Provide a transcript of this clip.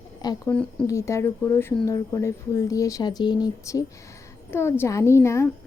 এখন গীতার উপরও সুন্দর করে ফুল দিয়ে সাজিয়ে নিচ্ছি। তো জানি না।